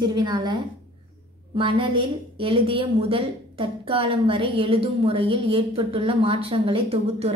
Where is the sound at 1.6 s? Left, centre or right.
Centre.